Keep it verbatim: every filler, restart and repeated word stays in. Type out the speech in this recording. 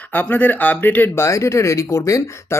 আপনাদের updated biodata ready করবেন। তার।